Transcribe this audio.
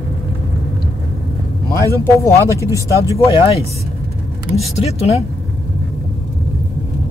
Mais um povoado aqui do estado de Goiás. Um distrito, né?